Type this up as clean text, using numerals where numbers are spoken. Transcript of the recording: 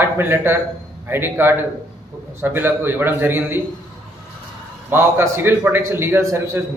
Appointment letter, ID card సభ్యులకు ఇవ్వడం జరిగింది. మా ఒక civil protection legal services.